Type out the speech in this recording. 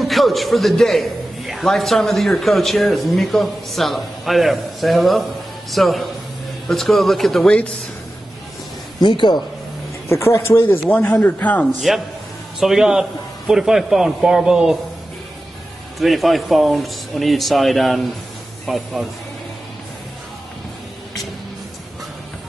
Coach for the day. Yeah. Lifetime of the Year coach here is Mikko Salo. Hi there. Say hello. So let's go look at the weights. Mikko, the correct weight is 100 pounds. Yep. So we got 45-pound barbell, 25 pounds on each side and 5 pounds.